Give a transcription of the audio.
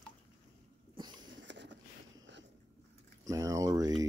Mallory.